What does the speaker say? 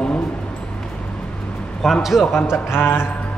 ความเชื่อความศรัทธา